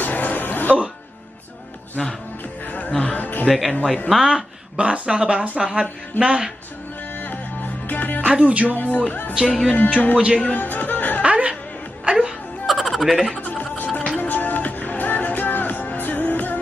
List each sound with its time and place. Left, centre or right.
0.0 s music: left
2.0 s speech: centre
2.6 s music: left
3.4 s speech: centre
4.7 s a woman's voice: right
7.2 s music: left
8.3 s speech: right
8.7 s speech: left
9.3 s a woman's voice: centre
10.5 s music: left
11.2 s music: right
12.6 s music: centre
13.4 s music: left
13.8 s music: centre; by 16.5 s left